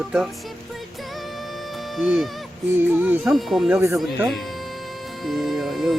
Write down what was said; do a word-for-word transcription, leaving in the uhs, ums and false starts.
부터 이, 이, 이 손금 여기서부터 예. 이, 여-